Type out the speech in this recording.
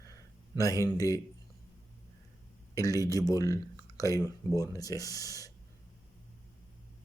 Na hindi eligible kay bonuses.